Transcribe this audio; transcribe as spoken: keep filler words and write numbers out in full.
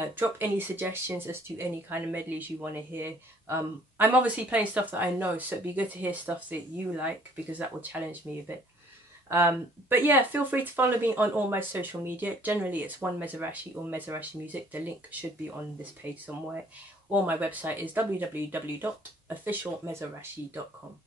Uh, drop any suggestions as to any kind of medleys you want to hear. Um, I'm obviously playing stuff that I know, so it'd be good to hear stuff that you like, because that will challenge me a bit. Um, but yeah, feel free to follow me on all my social media. Generally it's One Mezarashi or Mezarashi Music. The link should be on this page somewhere. Or my website is w w w dot official mezarashi dot com.